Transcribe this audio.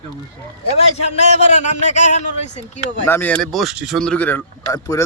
এ ভাই, সামনে এবারে নামনে কাহানো রইছেন কি ভাই? না, আমি এনে বসছি সুন্দর করে পরে।